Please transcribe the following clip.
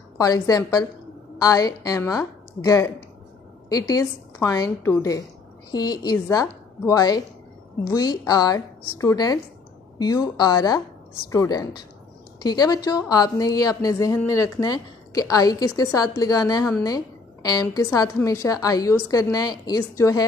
For example, I am a girl, it is fine today, he is a boy, we are students, you are a student. ठीक है बच्चों, आपने ये अपने जहन में रखना है कि आई किसके साथ लगाना है, हमने एम के साथ हमेशा आई यूज़ करना है। इज़ जो है।